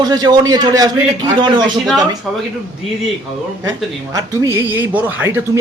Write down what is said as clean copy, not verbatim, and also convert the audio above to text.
বসেছে, ও নিয়ে চলে আসবে, এটা কি ধরনের অসভ্যতা? আমি সবাইকে একটু দিয়ে দিয়ে খাও, ওরকম করতে নেই। আর তুমি এই বড় হাঁড়িটা তুমি।